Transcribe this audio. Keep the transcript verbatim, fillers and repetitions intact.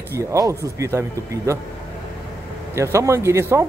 Aqui, ó, o suspiro tava entupido, ó. Tinha só mangueirinha, só um.